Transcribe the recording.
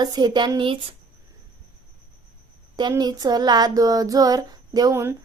हे त्यांनीच ला जोर देऊन.